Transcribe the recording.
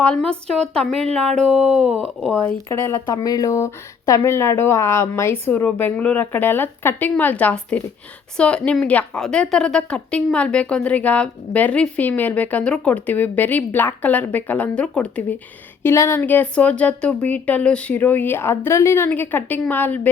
Almost Tamil Nadu ಈ ಕಡೆ ಎಲ್ಲ ತಮಿಳ್ನಾಡು, ಮೈಸೂರು, ಬೆಂಗಳೂರು ಆ ಕಡೆ ಎಲ್ಲ ಕಟ್ಟಿಂಗ್ ಮಾಲ್ ಜಾಸ್ತಿ ರೀ. ಸೊ ನಿಮ್ಗೆ ಯಾವುದೇ ಥರದ ಕಟ್ಟಿಂಗ್ ಮಾಲ್ ಬೇಕು ಅಂದರೆ, ಈಗ ಬೆರ್ರಿ ಫೀಮೇಲ್ ಬೇಕಂದರೂ ಕೊಡ್ತೀವಿ, berry black colour ಬೇಕಲ್ಲ ಅಂದರೂ ಕೊಡ್ತೀವಿ. ಇಲ್ಲ ನನಗೆ ಸೋಜತ್ತು, ಬೀಟಲ್ಲು, ಶಿರೋಯಿ ಅದರಲ್ಲಿ ನನಗೆ ಕಟ್ಟಿಂಗ್ ಮಾಲ್.